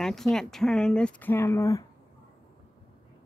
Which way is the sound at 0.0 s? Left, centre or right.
Centre.